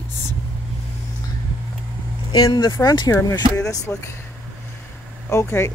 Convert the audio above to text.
In the front here, I'm going to show you this. Look. Okay,